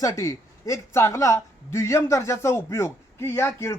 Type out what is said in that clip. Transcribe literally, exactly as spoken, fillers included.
साठी एक चांगला दुय्यम दर्जाचा उपयोग की या केळ.